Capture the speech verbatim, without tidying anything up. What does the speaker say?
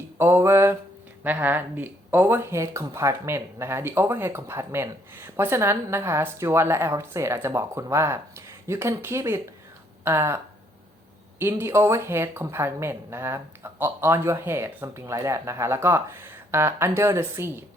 Over นะคะ the overhead compartment นะคะ the overhead compartment เพราะฉะนั้นนะคะ steward และ air hostess อาจจะบอกคุณว่า you can keep it uh, in the overhead compartment นะคะ on your head, something like that นะคะ แล้วก็ uh, under the seat.